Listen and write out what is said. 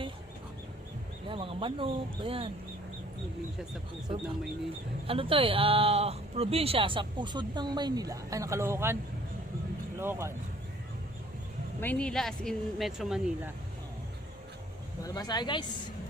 Yan, mga manok, ayan. Probinsya sa pusod ng Maynila. Ano to eh, probinsya sa pusod ng Maynila. Ay, ng Caloocan. Caloocan. Maynila as in Metro Manila. Oo. Lalabas tayo, guys.